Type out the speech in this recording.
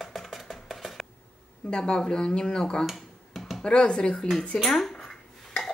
Добавлю немного разрыхлителя.